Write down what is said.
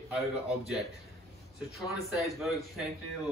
Over object. So trying to stay as vertical as you can, a little.